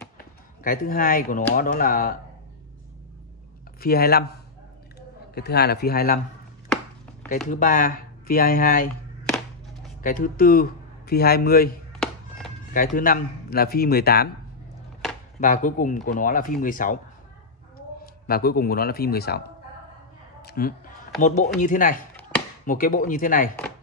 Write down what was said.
Cái thứ hai của nó đó là phi 25. Cái thứ hai là phi 25. Cái thứ ba phi 22. Cái thứ tư phi 20. Cái thứ năm là phi 18. Và cuối cùng của nó là phi 16. Và cuối cùng của nó là phi 16. Ừ. Một bộ như thế này, một cái bộ như thế này.